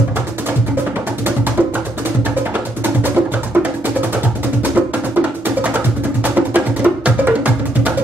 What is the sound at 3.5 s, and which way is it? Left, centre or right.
Music, right.